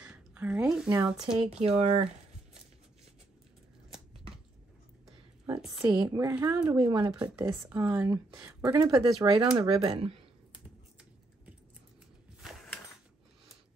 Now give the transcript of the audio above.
All right, now take your, let's see, how do we want to put this on? We're going to put this right on the ribbon.